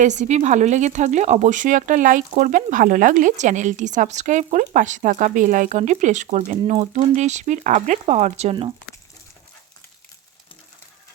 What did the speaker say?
Recipe ভালো লেগে থাকলে অবশ্যই একটা লাইক করবেন, ভালো লাগলে চ্যানেলটি সাবস্ক্রাইব করে পাশে থাকা বেল আইকনটি প্রেস করবেন নতুন রেসিপির আপডেট পাওয়ার জন্য।